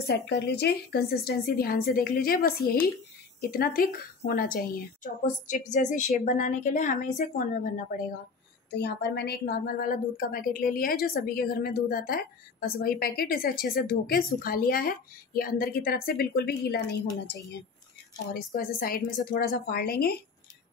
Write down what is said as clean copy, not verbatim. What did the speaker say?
Set कर लीजिए, consistency ध्यान से देख लीजिए, बस यही इतना थिक होना चाहिए। चोको चिप्स जैसी शेप बनाने के लिए हमें इसे कोन में भरना पड़ेगा। तो यहाँ पर मैंने एक नॉर्मल वाला दूध का पैकेट ले लिया है, जो सभी के घर में दूध आता है, बस वही पैकेट इसे अच्छे से धो के सुखा लिया है। ये अंदर की तरफ से बिल्कुल भी गीला नहीं होना चाहिए। और इसको ऐसे साइड में से थोड़ा सा फाड़ लेंगे।